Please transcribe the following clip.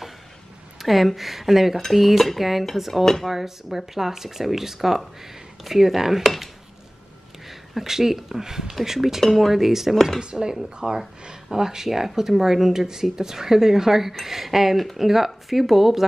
And then we got these again because all of ours were plastic, so we just got a few of them. Actually, there should be two more of these. They must be still out in the car. Oh, actually, yeah, I put them right under the seat. That's where they are. We got a few bulbs.